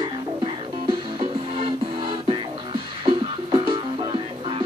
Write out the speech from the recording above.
(no speech)